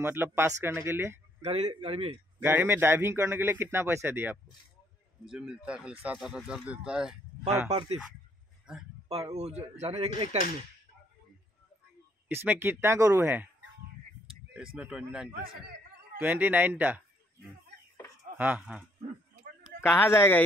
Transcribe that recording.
मतलब पास करने के लिए? गाड़ी में। गाड़ी में ड्राइविंग करने के लिए कितना पैसा दिया आपको? मुझे मिलता है खाली 7-8 हजार देता है। पर वो जाने एक टाइम में। इसमें कितना गोरू है? इसमें 29 पीस है। 29 टा। हाँ हाँ, कहाँ जाएगा?